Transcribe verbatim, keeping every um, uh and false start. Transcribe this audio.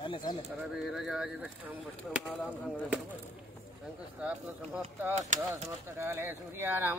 కరవీరజాజి పుష్పం పుష్పమాలాం శంకుస్థాపన సమర్థ సమర్థకాలే సూర్యానాం.